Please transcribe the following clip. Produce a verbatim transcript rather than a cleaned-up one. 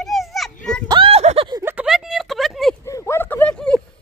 آه، نقبتني نقبتني ونقبتني.